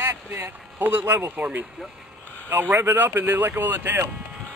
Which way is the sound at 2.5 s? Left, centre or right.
Right.